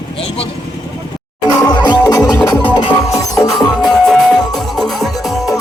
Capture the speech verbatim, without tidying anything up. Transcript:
అయిపోతుంది.